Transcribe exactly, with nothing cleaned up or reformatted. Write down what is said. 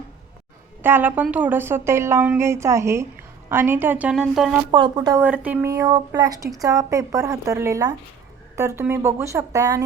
त्याला पण थोडंसं तेल लावून घ्यायचं आहे. आणि त्याच्यानंतर ना पळपुटावरती मी प्लास्टिकचा पेपर हातरलेला, तर तुम्ही बघू शकताय. आणि.